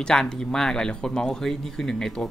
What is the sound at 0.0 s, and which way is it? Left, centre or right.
Speech, centre.